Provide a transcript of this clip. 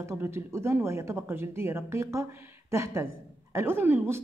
طبلة الأذن، وهي طبقة جلدية رقيقة تهتز. الأذن الوسطى.